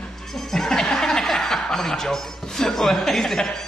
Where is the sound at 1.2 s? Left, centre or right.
Centre.